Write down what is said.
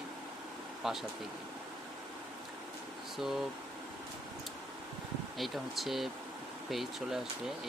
বাসা থেকে। সো এইটা হচ্ছে পেজ চলে আসবে।